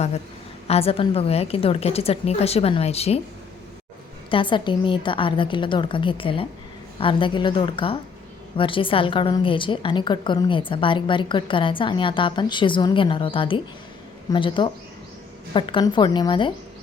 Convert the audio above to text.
स्वागत. आज आपण बघूया की दोडक्याची चटणी कशी बनवायची. त्यासाठी मी इथं अर्धा किलो दोडका घेतलेला आहे. अर्धा किलो दोडका वरची साल काढून घ्यायची आणि कट करून घ्यायचा, बारीक बारीक कट करायचा. आणि आता आपण शिजवून घेणार आहोत आधी, म्हणजे तो पटकन फोडणीमध्ये.